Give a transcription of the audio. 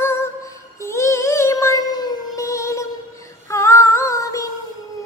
ഈ മണ്ണിലും. ആ.